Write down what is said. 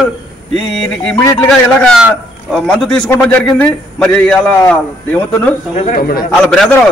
ఈయనకి ఇమీడియట్ గా ఇలాగా మందు తీసుకోవడం జరిగింది. మరి అలా ఏమవుతున్నారు వాళ్ళ బ్రదర్.